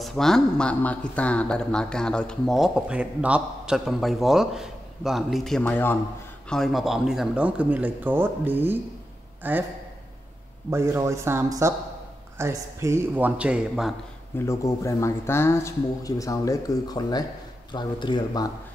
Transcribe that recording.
ស្វានម៉ាក Makita ដែលដំណើរការដោយថ្មប្រភេទ 10.8 V បាទ Lithium ion ហើយមកប្រអប់នេះតែម្ដងគឺមានលេខកូដ DF 330 SP1J បាទមាន logo brand Makita ឈ្មោះជាភាសាអង់គ្លេសគឺ Cordless Driver Drill បាទ។